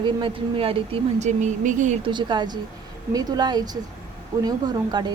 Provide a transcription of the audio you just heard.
नवीन मैत्रीण मिळाली, ती म्हणजे मी. मी घेईल तुझी काळजी. मी तुला आईची उणीव भरून काढेल.